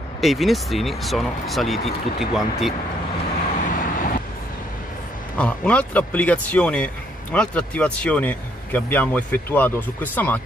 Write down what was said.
E i finestrini sono saliti tutti quanti. Un'altra applicazione, un'altra attivazione che abbiamo effettuato su questa macchina.